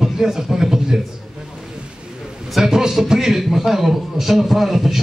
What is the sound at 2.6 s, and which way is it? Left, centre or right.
A man's voice, centre.